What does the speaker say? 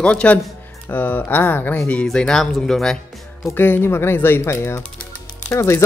Gót chân. Cái này thì giày nam dùng đường này. Ok, nhưng mà cái này giày thì phải chắc là giày.